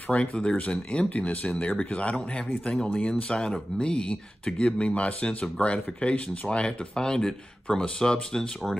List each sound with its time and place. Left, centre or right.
0.1 s speech: centre
2.7 s speech: centre